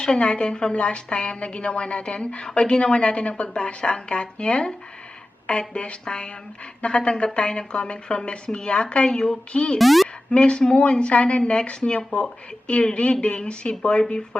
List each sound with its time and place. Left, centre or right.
0.0 s speech: left
9.7 s a woman's voice: centre
10.3 s speech: left